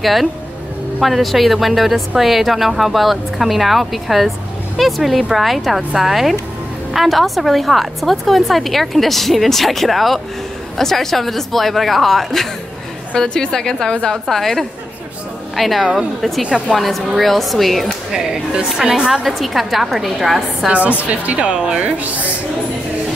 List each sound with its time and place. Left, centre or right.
0.0 s a woman's voice: centre
16.4 s speech: centre
16.7 s a woman's voice: centre
18.1 s a woman's voice: centre
19.2 s a woman's voice: centre
20.6 s speech: right